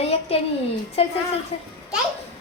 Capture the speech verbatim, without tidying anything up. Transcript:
एकट्यानी. चल चल चल चल.